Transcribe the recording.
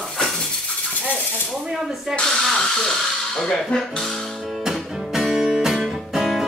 Hey, and only on the second half too. Okay.